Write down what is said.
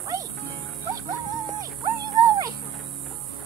Wait, wait, wait, wait, wait, where are you going?